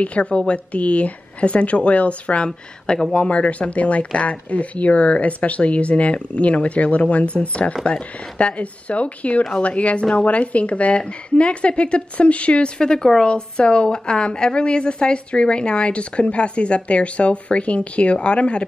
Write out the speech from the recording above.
Be careful with the essential oils from like a Walmart or something like that if you're especially using it, you know, with your little ones and stuff. But that is so cute. I'll let you guys know what I think of it. Next, I picked up some shoes for the girls. So Everly is a size 3 right now. I just couldn't pass these up. They are so freaking cute. Autumn had to